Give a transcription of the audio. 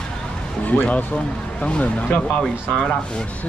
许朝松，当然啦。这鲍鱼三粒。我是。